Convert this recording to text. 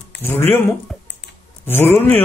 Vuruluyor mu? Vurulmuyor.